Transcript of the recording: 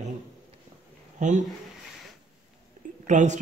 हम।